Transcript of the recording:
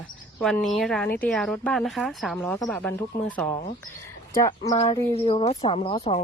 วันนี้ร้านนิตยารถบ้านนะคะ3ล้อกระบะบรรทุกมือสอง จะมารีวิวรถ3ล้อ2